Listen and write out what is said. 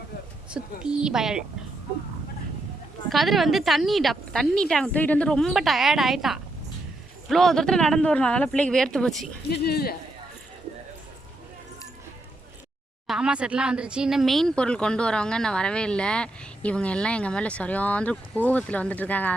சுற்றி வயல். கதிர் வந்து தண்ணி டேங்க் தூக்கிட்டு வந்து ரொம்ப டயர்ட் ஆயிட்டான். இவ்வளோ தூரத்தில் நடந்து வரணும், அதனால பிள்ளைக்கு வேர்த்து போச்சு. சாமான் செட்லாம் வந்துருச்சு. இன்னும் மெயின் பொருள் கொண்டு வரவங்க நான் வரவே இல்லை. இவங்க எல்லாம் எங்கள் மேலே சரியான கோவத்தில் வந்துட்டு இருக்காங்க.